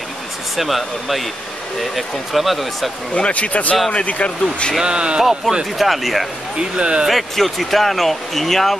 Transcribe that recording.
Il sistema ormai è conclamato che sta crollando. Una citazione di Carducci, Popolo d'Italia, vecchio titano ignavo.